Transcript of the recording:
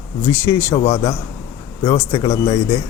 ವಿಶೇಷವಾದ ವ್ಯವಸ್ಥೆಗಳನ್ನು ಇದೆ.